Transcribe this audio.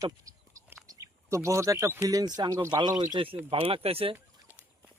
তো বহুত একটা ফিলিংস আঙ্গ ভালো হইতেছে, ভালো লাগতেছে।